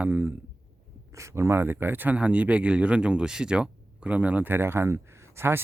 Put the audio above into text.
한 얼마나 될까요? 1200일 이런 정도 쉬죠. 그러면은 대략 한 40.